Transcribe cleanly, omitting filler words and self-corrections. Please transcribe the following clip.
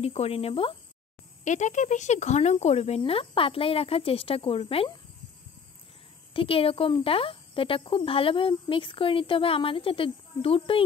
করে নেব। এটাকে বেশি ঘন করবেন না, পাতলাই রাখার চেষ্টা করবেন, ঠিক এরকমটা। তো এটা খুব ভালোভাবে মিক্স করে নিতে হবে আমাদের, যাতে দুটো।